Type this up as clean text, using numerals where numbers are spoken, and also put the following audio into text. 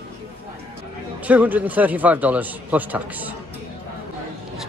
$235 plus tax. It's